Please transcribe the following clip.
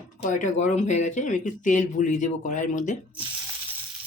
কড়াইটা গরম হয়ে গেছে, আমি একটু তেল বুলিয়ে দেবো কড়াইয়ের মধ্যে।